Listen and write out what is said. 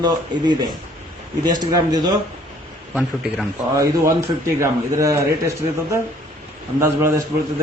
ಇದಿದೆ. ಇದು ಎಷ್ಟು ಗ್ರಾಮ್ ಇದು? 150 ಗ್ರಾಮ್. ಇದು 150 ಗ್ರಾಮ್. ಇದರ ರೇಟ್ ಎಷ್ಟು ಇರ್ತದೆ? ಅಂದಾಜು ಬೀಳೋದು ಎಷ್ಟು ಬೀಳ್ತದೆ?